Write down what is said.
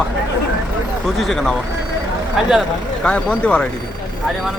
तोचीच आहे का नाव? काय, कोणती व्हरायटी ती? अरे.